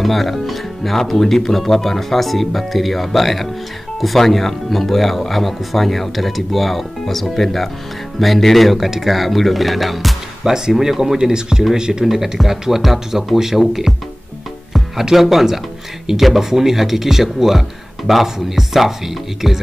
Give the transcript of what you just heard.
Mara, na hapo ndipo unapowapa nafasi bakteria wabaya kufanya mambo yao ama kufanya utaratibu wao wasiopenda maendeleo katika mwili wa binadamu. Basi moja kwa moja nisikucheleweshe, twende katika hatua tatu za kuosha uke. Hatua ya kwanza, ingia bafuni, hakikisha kuwa bafu ni safi ikiwezekana.